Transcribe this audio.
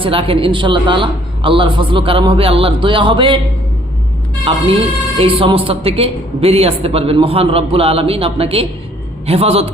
রাখেন, ইনশাআল্লাহ তাআলা আল্লাহর ফজল কারাম হবে, আল্লাহর দয়া হবে, আপনি এই সমস্যার থেকে বেরিয়ে আসতে পারবেন। মহান রব্বুল আলামিন আপনাকে হেফাজত।